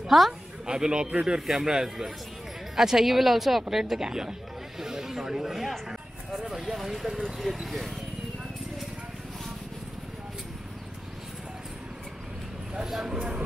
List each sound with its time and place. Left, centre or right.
0.0 s a woman's voice: centre
0.7 s a woman's voice: centre
12.7 s speech: centre